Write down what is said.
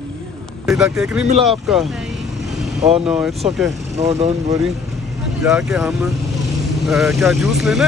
सीधा केक नहीं मिला आपका? नहीं। Oh no, it's okay, no don't worry. जाके हम क्या जूस लेना है?